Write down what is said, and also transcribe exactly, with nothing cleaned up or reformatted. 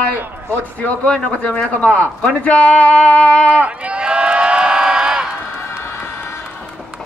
高知中央公園のお越しの皆様、こんにちは。